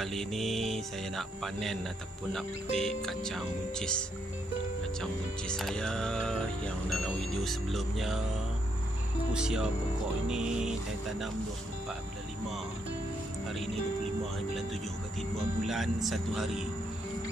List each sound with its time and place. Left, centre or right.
0.0 s speech: centre
5.0 s speech: centre
9.3 s speech: centre
15.6 s speech: centre